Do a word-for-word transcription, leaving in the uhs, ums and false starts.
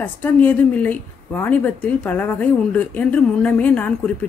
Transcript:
கஷ்டம் ஏதுமில்லை. வாணிபத்தில் பலவகை உண்டு என்று முன்னமே நான் குறிப்பிட்டேன்.